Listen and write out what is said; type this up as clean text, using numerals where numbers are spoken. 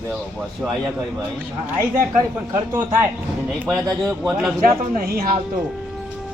બસો આયા કરી ભાઈ. હા, આઈ જાય ખરી, પણ ખર્ચો થાય. એ નહીં પડ્યા તા જો 5 લાખ રૂપિયા. પૈસા તો નહીં હાલતો.